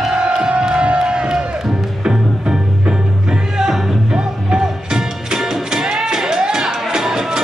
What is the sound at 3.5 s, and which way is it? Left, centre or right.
Music, centre.